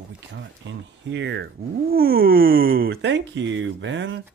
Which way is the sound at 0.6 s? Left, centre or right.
Right.